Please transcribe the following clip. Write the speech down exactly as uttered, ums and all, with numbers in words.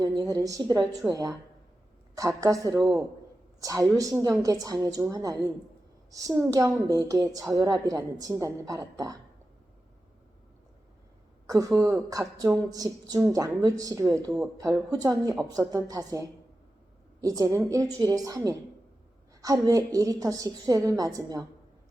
년이 흐른 십일월 초에야 가까스로 자율신경계 장애 중 하나인 신경매개 저혈압이라는 진단을 받았다. 그 후 각종 집중 약물 치료에도 별 호전이 없었던 탓에 이제는 일주일에 삼 일, 하루에 이 리터씩 수액을 맞으며